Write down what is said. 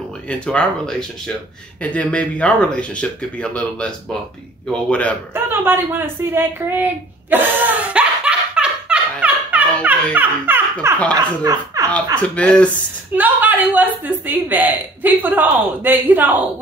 Into our relationship, and then maybe our relationship could be a little less bumpy or whatever. Don't nobody want to see that, Craig. I am always the positive optimist. Nobody wants to see that. People don't. They, you know,